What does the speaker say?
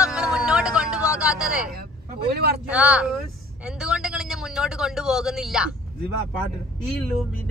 നിങ്ങൾ മുന്നോട്ട് കൊണ്ടുപോകാത്തത്? എന്തുകൊണ്ട് നിങ്ങൾ ഇന്നെ മുന്നോട്ട് കൊണ്ടുപോകുന്നില്ല? പാട്ട്.